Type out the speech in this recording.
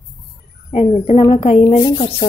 എന്നിട്ട് നമ്മൾ കൈമേലും കുറച്ച്.